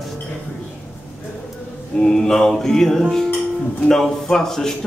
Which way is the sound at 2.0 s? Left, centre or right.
Centre.